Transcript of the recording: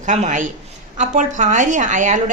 സുഖമായി. അപ്പോൾ ഭാര്യ അയാളുടെ